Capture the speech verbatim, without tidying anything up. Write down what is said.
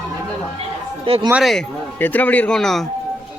ஏ குமாரே, எத்தனை படி இருக்கும்ண்ணா?